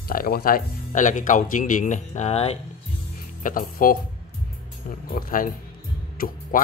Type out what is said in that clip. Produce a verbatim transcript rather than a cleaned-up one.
Đấy, các bác thấy đây là cái cầu chuyển điện này. Đấy, cái tầng phô các bác thấy này, chuột quá.